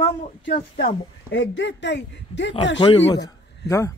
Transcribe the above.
Vamo, ćas tamo. E, gde ta šljiva? Da?